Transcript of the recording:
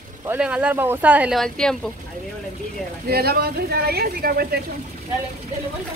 Vuelven a hablar babosadas y le va el tiempo. Ahí veo la envidia de la gente. ¿De verdad porque trajiste a la Jessica, pues, techo? Dale, dale vuelta.